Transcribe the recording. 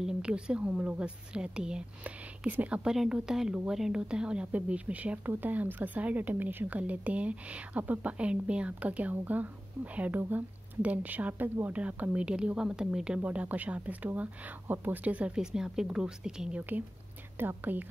Limb की उससे homologous रहती है। इसमें अपर एंड होता है, लोअर एंड होता है और यहाँ पे बीच में शेफ्ट होता है। हम इसका साइड डिटर्मिनेशन कर लेते हैं। अपर एंड में आपका क्या होगा, हेड होगा। Then sharpest border आपका मीडियली होगा, मतलब मीडियल बॉर्डर आपका शार्पेस्ट होगा और पोस्टीरियर सरफेस में आपके ग्रूव्स दिखेंगे। ओके, तो आपका ये।